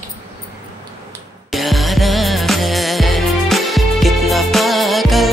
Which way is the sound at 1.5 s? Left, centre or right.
Centre.